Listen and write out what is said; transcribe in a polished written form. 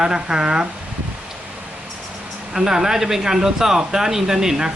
นะครับ อันดับแรกจะเป็นการทดสอบด้านอินเทอร์เน็ตนะ